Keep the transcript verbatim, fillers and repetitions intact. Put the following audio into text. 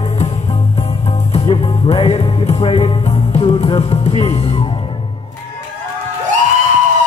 You pray it, you pray it to the beat.